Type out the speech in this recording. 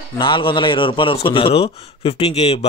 420 రూపాయలు వరకు 15 KG.